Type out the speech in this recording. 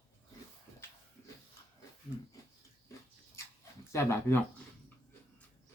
แซ่บหลายพี่น้อง